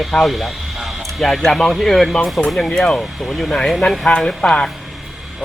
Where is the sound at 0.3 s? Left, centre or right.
Centre.